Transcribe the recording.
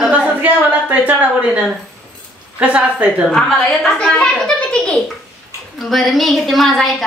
तसंच घ्यावं लागतंय चढावडीनं. कसं असतंय तर? आम्हाला येतच नाही. आता घ्या की तुम्ही तिघी. बरं, मी घेते माझं ऐका.